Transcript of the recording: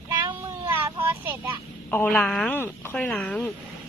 ล้างมืออะพอเสร็จอะ เอาล้าง ค่อยล้าง